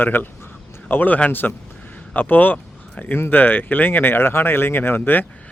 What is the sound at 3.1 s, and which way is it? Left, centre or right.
Speech, left.